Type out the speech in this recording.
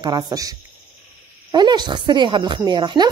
يقراصش. علاش تخسريها بالخميره؟ حنا.